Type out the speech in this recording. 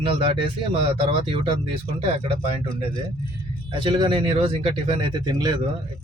Signal దాటేసి మా తర్వాత యూటర్న్ తీసుకుంటే అక్కడ పాయింట్ ఉండేది. యాక్చువల్గా నేను ఈరోజు ఇంకా టిఫిన్ అయితే తినలేదు.